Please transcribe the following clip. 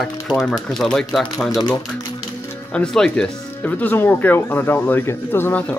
Primer because I like that kind of look. And it's like this. If it doesn't work out and I don't like it, it doesn't matter.